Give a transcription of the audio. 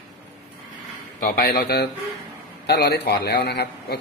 ต่อไปเราจะ ถ้าเราได้ถอดแล้วนะครับก็